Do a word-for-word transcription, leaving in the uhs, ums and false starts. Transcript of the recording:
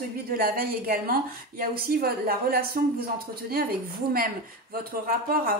Celui de la veille également. Il y a aussi la relation que vous entretenez avec vous-même, votre rapport à